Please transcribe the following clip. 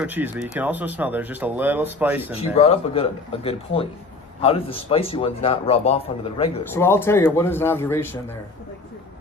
Cheese, but you can also smell there's just a little spice in there. She brought up a good point. How does the spicy ones not rub off onto the regular ones? So I'll tell you what is an observation there.